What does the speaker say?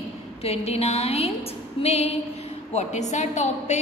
29th May. What is our topic?